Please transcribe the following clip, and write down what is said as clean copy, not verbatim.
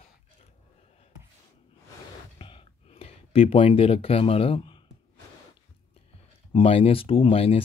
P point दे रखा है हमारा -2 -।